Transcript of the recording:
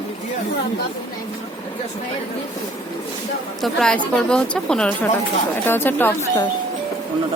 তো প্রাইস পড়বে হচ্ছে 1500 টাকা। এটা হচ্ছে টপসটার।